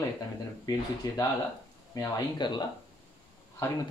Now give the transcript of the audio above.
නැත්නම් මෙතන PLC switch එක දාලා මෙයාව අයින් කරලා හරිම.